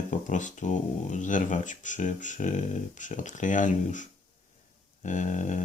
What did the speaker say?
Po prostu zerwać przy odklejaniu już.